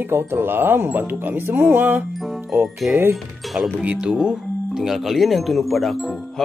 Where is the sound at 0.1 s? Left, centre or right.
Right.